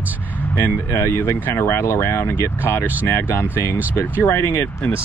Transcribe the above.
And they can kind of rattle around and get caught or snagged on things. But if you're riding it in the